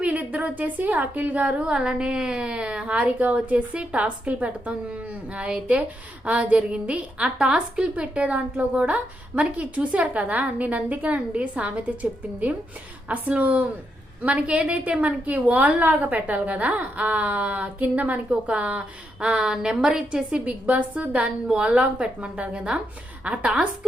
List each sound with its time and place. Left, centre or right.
0.0 s a woman's voice: right
19.2 s a woman's voice: centre